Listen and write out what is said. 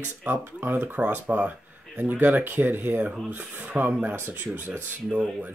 Up onto the crossbar, and you got a kid here who's from Massachusetts, Norwood.